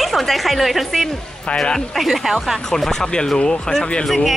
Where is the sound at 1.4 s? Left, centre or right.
Left.